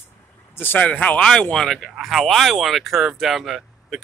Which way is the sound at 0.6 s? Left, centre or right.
Left.